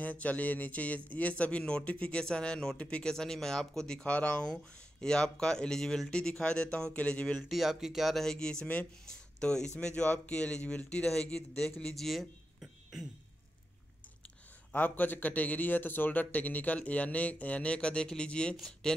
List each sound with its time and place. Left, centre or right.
0.0 s a man's voice: left
7.4 s a man's voice: centre; by 11.1 s left
11.1 s speech: centre
11.8 s a sound: centre
14.7 s a man's voice: left; by 19.0 s centre